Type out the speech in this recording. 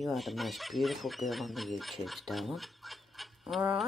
You are the most beautiful girl on the YouTubes, darling. All right.